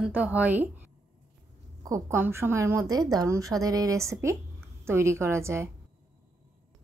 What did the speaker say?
তো হয়ই, খুব কম সময়ের মধ্যে দারুণ স্বাদের এই রেসিপি তৈরি করা যায়।